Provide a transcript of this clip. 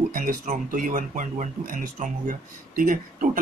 Angstrom, तो ये 1.12 angstrom हो गया, ठीक है। टोटल।